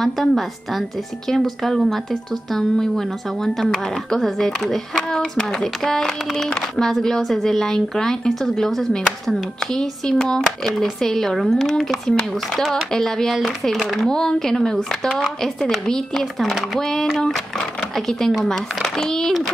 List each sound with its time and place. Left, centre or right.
0.0 s a woman's voice: centre